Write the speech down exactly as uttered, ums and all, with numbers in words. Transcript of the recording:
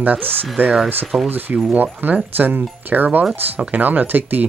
That's there, I suppose, if you want it and care about it. Okay, now I'm gonna take the